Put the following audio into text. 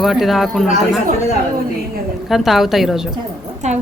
కాబట్టి తాగకుండా ఉంటానా? కానీ తాగుతా ఈరోజు.